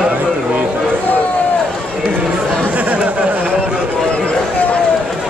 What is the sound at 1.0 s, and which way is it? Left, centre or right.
Run, left.